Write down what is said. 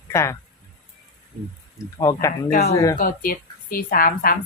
ค่ะ ออกกัน เก้า ซื่อ 97 43 3